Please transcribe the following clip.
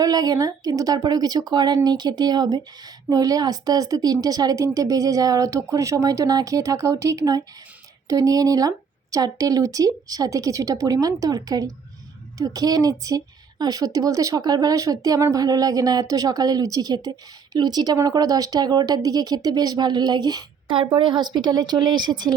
লাগে না, কিন্তু তারপরেও কিছু করার নেই, খেতেই হবে। নইলে আস্তে আস্তে 3টে 3:30 বেজে যায়, আর অতক্ষণ সময় তো না খেয়ে থাকাও ঠিক নয়। তো নিয়ে নিলাম 4টে লুচি, সাথে কিছুটা পরিমাণ তরকারি, তো খেয়ে নিচ্ছি। আর সত্যি বলতে সকালবেলা সত্যি আমার ভালো লাগে না এত সকালে লুচি খেতে। লুচিটা মনে করো 10টা 11টার দিকে খেতে বেশ ভালো লাগে। তারপরে হসপিটালে চলে এসেছিলাম।